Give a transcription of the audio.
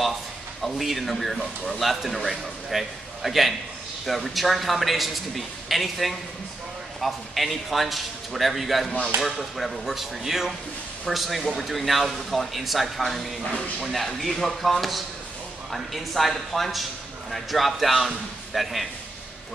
Off a lead and a rear hook, or a left and a right hook, okay? Again, the return combinations can be anything off of any punch. It's whatever you guys want to work with, whatever works for you. Personally, what we're doing now is what we call an inside counter, meaning when that lead hook comes, I'm inside the punch and I drop down that hand.